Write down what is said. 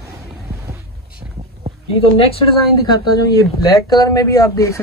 ये तो next design दिखाता हूँ, ये ब्लैक कलर में भी आप देख सकते।